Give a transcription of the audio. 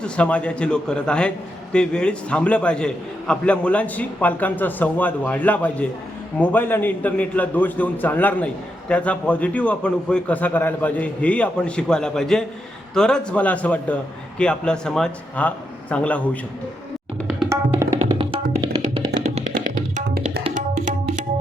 समाजाचे लोक करत आहेत, ते वेळीच थांबलं पाहिजे. आपल्या मुलांशी पालकांचा संवाद वाढला पाहिजे. मोबाईल आणि इंटरनेटला दोष देऊन चालणार नाही. त्याचा पॉझिटिव्ह आपण उपयोग कसा करायला पाहिजे हेही आपण शिकवायला पाहिजे. तरच मला असं वाटतं की आपला समाज हा चांगला होऊ शकतो.